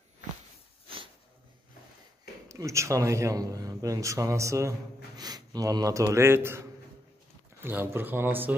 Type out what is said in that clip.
Uch xona ekan bu. Birinchi xonasi vanna tualet, bir xonasi.